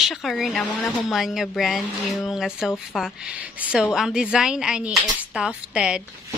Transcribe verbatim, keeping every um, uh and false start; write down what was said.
Siya karon among nahuman nga brand new nga sofa. So ang design ani is tufted.